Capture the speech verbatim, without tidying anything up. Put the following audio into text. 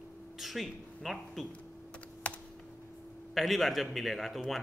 three, not two. पहली बार जब मिलेगा तो वन।